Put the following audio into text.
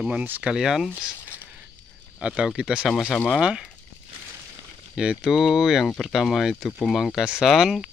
Teman sekalian, atau kita sama-sama, yaitu yang pertama itu pemangkasan.